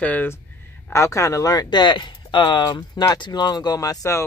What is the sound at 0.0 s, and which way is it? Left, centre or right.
Speech, left.